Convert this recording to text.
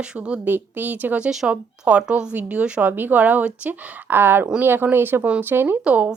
শুধু দেখতেই ইচ্ছে করছে, সব ফটো ভিডিও সবই করা হচ্ছে। আর উনি এখনও এসে পৌঁছায়নি, তো।